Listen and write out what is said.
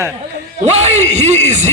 Why he is